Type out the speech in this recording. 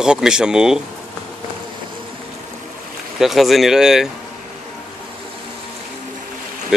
רחוק משמור. ככה זה נראה.